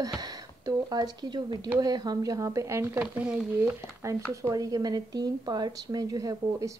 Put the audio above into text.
तो आज की जो वीडियो है हम यहाँ पे एंड करते हैं। ये I am so sorry कि मैंने 3 पार्ट्स में जो है वो इस